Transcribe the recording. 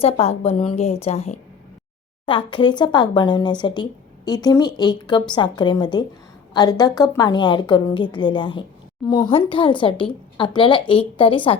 पाक बनवून घ्यायचा आहे. साखरेचा पाक बनवण्यासाठी इथे मी 1 कप साखरेमध्ये अर्धा कप पाणी ॲड करून घेतलेले आहे. मोहनथालसाठी आपल्याला 1 तारी साखर.